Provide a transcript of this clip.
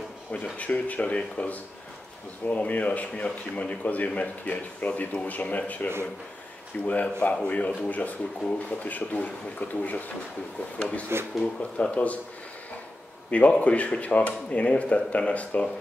Hogy a csőcselék az valami olyasmi, aki mondjuk azért megy ki egy Fradi Dózsa meccsre, hogy jól elpáholja a Dózsa szurkolókat, és mondjuk a Dózsa szurkolók a Fradi szurkolókat. Tehát az még akkor is, hogyha én értettem ezt a